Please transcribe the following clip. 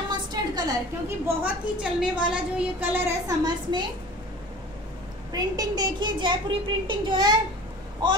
Mustard colour, क्योंकि बहुत ही चलने वाला जो ये कलर है समर्स में। प्रिंटिंग देखिए, जयपुरी प्रिंटिंग जो है।